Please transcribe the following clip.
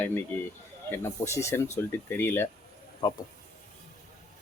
இன்றைக்கி என்ன பொசிஷன் சொல்லிட்டு தெரியல, பார்ப்போம்.